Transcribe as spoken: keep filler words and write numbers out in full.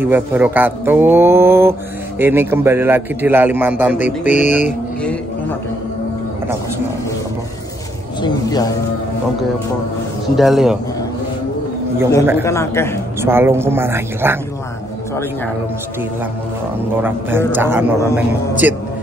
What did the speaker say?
Wabarakatuh. Ini kembali lagi di Lali Mantan T V. Ono deh. Kenapa sih apa? Sing iki ae. Oke, apa? Sendale yo. Yang ngono kan akeh. Swalungku malah hilang. Hilang. Soalnya Swalung mesti hilang, ora bacaan, ora nang masjid.